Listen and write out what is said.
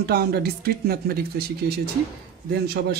আমরা ডিসক্রিট ম্যাথমেটিক্সে শিখে এসেছি। দেন সবার।